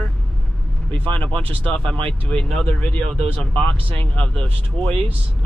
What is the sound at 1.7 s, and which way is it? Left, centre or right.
Speech, left.